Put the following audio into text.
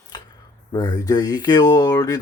네, 이제 2개월이.